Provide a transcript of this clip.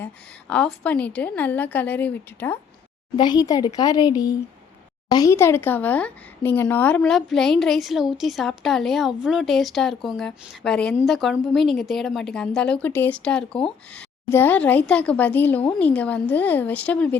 Of பண்ணிவிட்டு நல்லா கலரி விட்டுட்டா தஹி தடுக்கா ரெடி. தஹி தடுக்காவை நீங்கள் நார்மலாக ப்ளெயின் ரைஸில் ஊற்றி சாப்பிட்டாலே அவ்வளோ டேஸ்ட்டாக இருக்குங்க. வேறு எந்த குழம்புமே நீங்கள் தேட மாட்டீங்க, அந்த அளவுக்கு டேஸ்ட்டாக இருக்கும். இதை ரைத்தாக்கு பதிலும் நீங்கள் வந்து வெஜிடபிள்.